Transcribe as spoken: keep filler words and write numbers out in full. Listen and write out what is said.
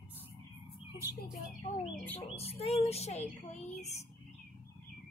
Hopefully don't, oh, don't stay in the shade, please.